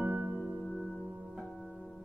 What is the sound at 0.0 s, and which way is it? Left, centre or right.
Music, right.